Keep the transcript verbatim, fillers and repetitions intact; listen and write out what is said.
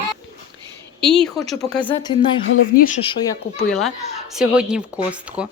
І хочу показати найголовніше, що я купила сьогодні в Костко.